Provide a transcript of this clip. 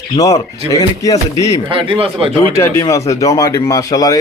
নর। এখানে কি আছে? ডিম? হ্যাঁ, ডিম আছে ভাই, জমা। দুইটা ডিম আছে, জমা ডিম, মাশাআল্লাহ।